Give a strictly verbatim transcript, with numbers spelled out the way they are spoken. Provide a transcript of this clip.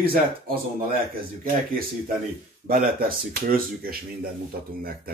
Vizet azonnal elkezdjük elkészíteni, beletesszük, főzzük, és mindent mutatunk nektek.